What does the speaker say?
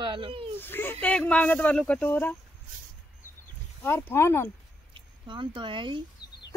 एक मांगत वालो कटोरा। और phone on? Phone तो है ही।